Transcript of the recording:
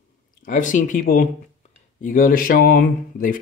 I've seen people, you go to show them, they've